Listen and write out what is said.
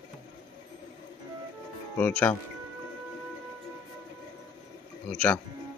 Vô trong. Vô trong.